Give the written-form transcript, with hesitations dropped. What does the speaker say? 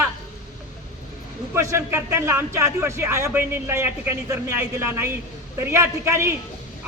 उपोषणकर्त्यांना, आमच्या आदिवासी आया बहिणींना या ठिकाणी जर न्याय दिला नाही तर या ठिकाणी.